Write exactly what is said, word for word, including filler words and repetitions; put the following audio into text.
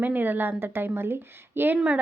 ಇರಲ್ಲ ಅಂಥ ಟೈಮಲ್ಲಿ ಏನು ಮಾಡೋದು.